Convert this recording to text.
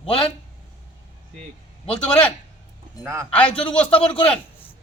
বলেন, বলতে পারেন? না। আরেকজন উপস্থাপন করেন।